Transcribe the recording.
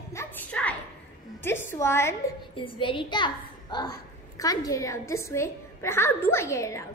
Let's try. This one is very tough. Can't get it out this way. But how do I get it out?